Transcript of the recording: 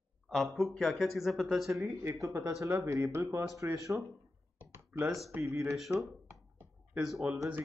आपको क्या क्या चीज़ें पता चली? एक तो पता चला variable cost ratio plus PV ratio is always।